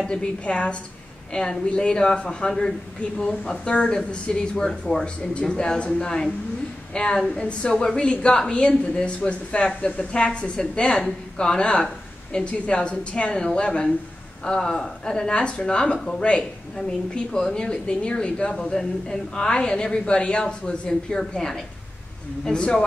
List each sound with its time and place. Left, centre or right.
0.0 s a woman's voice: centre